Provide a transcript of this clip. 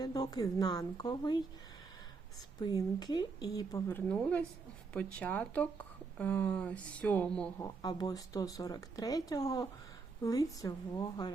Рядок ізнанковий спинки і повернулась в початок сьомого або 143-го лицьового.